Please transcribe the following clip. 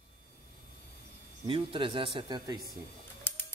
1375.